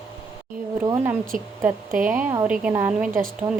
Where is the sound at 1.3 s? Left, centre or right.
Right.